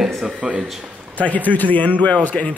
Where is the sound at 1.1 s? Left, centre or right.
Left.